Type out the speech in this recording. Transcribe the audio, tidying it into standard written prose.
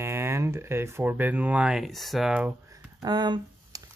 And a Forbidden Light. So,